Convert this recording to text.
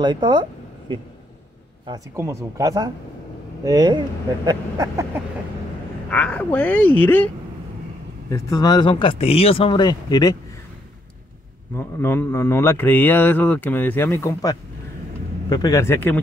Ladito, ¿no? Sí. Así como su casa. ¿Eh? Ah, güey, mire. Estas madres son castillos, hombre. Mire. No, no, no, no la creía de eso que me decía mi compa Pepe García, que